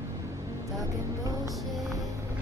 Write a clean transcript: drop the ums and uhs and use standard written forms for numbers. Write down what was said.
Talking bullshit.